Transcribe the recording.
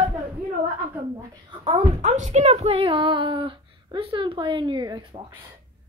No, you know what? I'm coming back. I'm just gonna play in your Xbox.